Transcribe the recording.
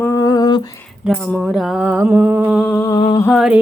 Ram Ram Hare.